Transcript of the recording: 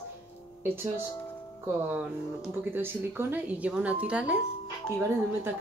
Hechos con un poquito de silicona y lleva una tira LED y van en un